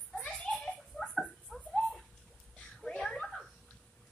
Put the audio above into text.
Olivia, there's a frog over there. There's a frog.